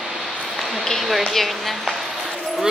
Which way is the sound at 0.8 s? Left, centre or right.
Centre.